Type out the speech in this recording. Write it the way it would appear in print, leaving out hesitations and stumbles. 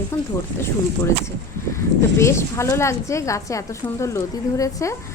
দেখুন ধরতে শুরু করেছে। তো বেশ ভালো লাগছে, গাছে এত সুন্দর লতি ধরেছে।